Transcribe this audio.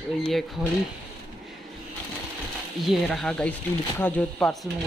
ये खोली, ये रहा गाइस ट्यूलिप का जो पार्सल।